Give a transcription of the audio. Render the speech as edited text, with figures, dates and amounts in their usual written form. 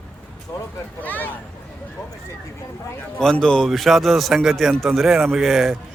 ಒಂದು ವಿಷಾದದ ಸಂಗತಿ ಅಂತಂದರೆ ನಮಗೆ.